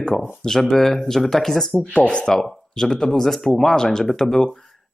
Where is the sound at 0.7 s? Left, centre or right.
Centre.